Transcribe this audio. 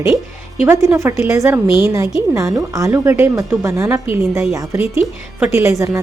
ಇವತ್ತಿನ ಫರ್ಟಿಲೈಸರ್ ಮೇಯ್ನಾಗಿ ನಾನು ಆಲೂಗಡ್ಡೆ ಮತ್ತು ಬನಾನಾ ಪೀಲಿಂದ ಯಾವ ರೀತಿ ಫರ್ಟಿಲೈಸರ್ನ.